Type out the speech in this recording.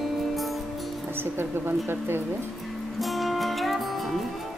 ऐसे करके बंद करते हुए हम।